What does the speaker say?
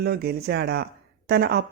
గెలిచాడా? తన